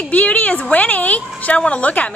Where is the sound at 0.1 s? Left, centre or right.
Left.